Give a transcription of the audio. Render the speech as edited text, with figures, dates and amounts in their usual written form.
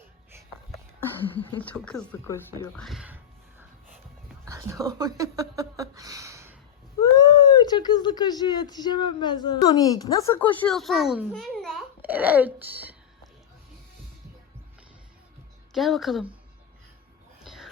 Çok hızlı koşuyor. Ne oluyor? Çok hızlı koşuyor. Yetişemem ben sana. Sonic, nasıl koşuyorsun? Şimdi. Evet. Gel bakalım.